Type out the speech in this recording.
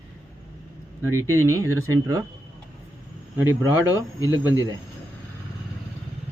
ನೋಡಿ, ಇಟ್ಟಿದ್ದೀನಿ ಇದರ ಸೆಂಟ್ರು. ನೋಡಿ, ಬ್ರಾಡು ಇಲ್ಲಿಗೆ ಬಂದಿದೆ.